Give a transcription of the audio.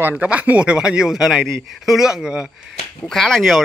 Còn các bác mua được bao nhiêu giờ này thì lưu lượng cũng khá là nhiều.